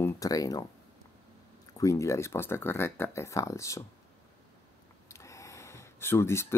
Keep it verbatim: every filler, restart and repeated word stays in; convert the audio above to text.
Un treno. Quindi la risposta corretta è falso. Sul display.